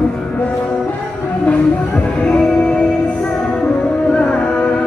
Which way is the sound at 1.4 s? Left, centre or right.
Centre.